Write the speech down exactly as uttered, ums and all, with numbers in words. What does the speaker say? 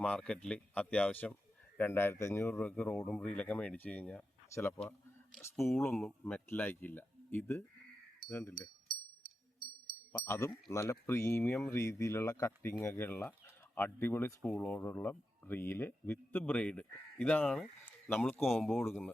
മാർക്കറ്റിൽ അത്യാവശ്യം രണ്ടായിരത്തി അഞ്ഞൂറ് രൂപയ്ക്ക് റോഡും റീലൊക്കെ മേടിച്ച് കഴിഞ്ഞാൽ ചിലപ്പോൾ സ്പൂളൊന്നും മെറ്റലായിക്കില്ല. ഇത് കണ്ടില്ലേ? അപ്പം അതും നല്ല പ്രീമിയം രീതിയിലുള്ള കട്ടിംഗ് ഒക്കെ ഉള്ള അടിപൊളി സ്പൂളോടുള്ള റീല് വിത്ത് ബ്രൈഡ്. ഇതാണ് നമ്മൾ കോംബോ കൊടുക്കുന്നത്.